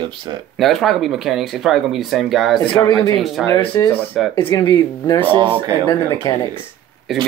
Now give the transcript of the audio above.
Upset. No, it's probably gonna be mechanics. It's probably gonna be the same guys. It's gonna be nurses. Like that. It's gonna be nurses and then the mechanics. It's gonna